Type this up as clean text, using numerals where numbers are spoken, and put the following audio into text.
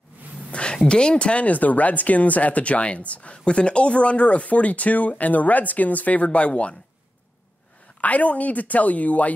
Game 10 is the Redskins at the Giants, with an over-under of 42 and the Redskins favored by 1. I don't need to tell you why